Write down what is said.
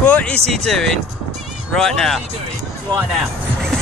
What is he doing right now? What is he doing right now?